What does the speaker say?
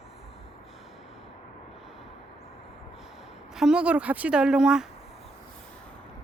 밥 먹으러 갑시다. 얼른 와.